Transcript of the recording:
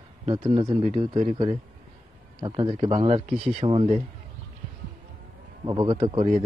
নতুন নতুন ভিডিও তৈরি করে আপনাদেরকে বাংলার কৃষি সম্বন্ধে অবগত করিয়ে।